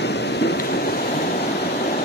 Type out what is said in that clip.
(no speech)